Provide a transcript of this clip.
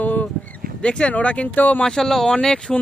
দেখছেন ওরা কিন্তু মাশাআল্লাহ অনেক সুন্দর।